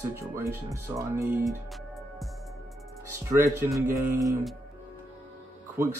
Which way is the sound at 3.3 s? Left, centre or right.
Centre.